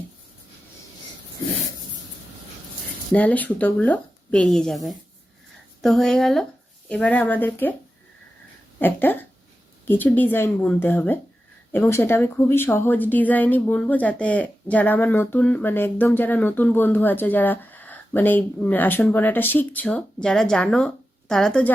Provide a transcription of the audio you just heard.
নাহলে সুতোগুলো বেরিয়ে যাবে। তো হয়ে গেল। এবারে আমাদেরকে একটা কিছু ডিজাইন বুনতে হবে এবং সেটা আমি খুবই সহজ ডিজাইনই বুনবো, যাতে যারা আমার নতুন, মানে একদম যারা নতুন বন্ধু আছে, যারা মানে এই আসন বোনাটা শিখছো, যারা জানো তারা তো।